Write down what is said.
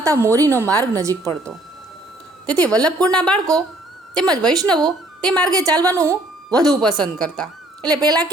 મોરીનો માર્ગ નજીક પડતો. તેથી વલ્લભકુળના બાળકો તેમજ વૈષ્ણવો તે માર્ગે ચાલવાનું વધુ પસંદ કરતા. એટલે પહેલાં.